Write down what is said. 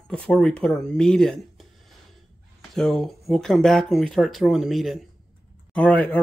before we put our meat in. So we'll come back when we start throwing the meat in. All right, our